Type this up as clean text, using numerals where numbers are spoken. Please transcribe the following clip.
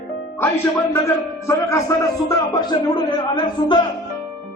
आयुष्यभर नगर सेवक असताना सुद्धा, अपक्ष निवडून आल्यास सुद्धा.